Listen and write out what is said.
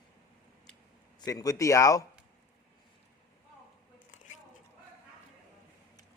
เส้นก๋วยเตี๋ยว